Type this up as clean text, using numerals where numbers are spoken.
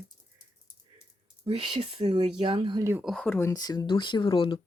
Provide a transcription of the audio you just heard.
Вищі сили, янголів, охоронців, духів роду.